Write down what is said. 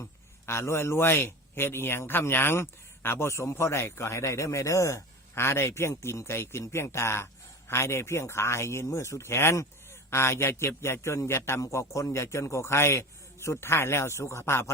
รวยรวยๆ เฮ็ดอีหยังทำหยังบ่สมพอได้ก็ให้ได้เด้อแม่เด้อ หาได้เพียงตีนไก่กินเพียงตา หาได้เพียงขาให้ยื่นมือสุดแขน อย่าเจ็บอย่าจน อย่าต่ำกว่าคน อย่าจนกว่าใคร สุดท้ายแล้วสุขภาพ